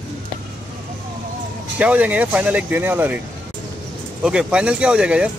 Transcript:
क्या हो जाएंगे यार फाइनल एक देने वाला rate? Okay, final क्या हो जाएगा यार?